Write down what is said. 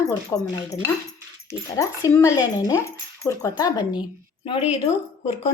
ಹುರ್ಕೊಂಬೋಣ ಇದನ್ನು. ಈ ಥರ ಸಿಮ್ಮಲ್ಲೇನೆ ಹುರ್ಕೋತಾ ಬನ್ನಿ. ನೋಡಿ, ಇದು ಹುರ್ಕೊಂಡು.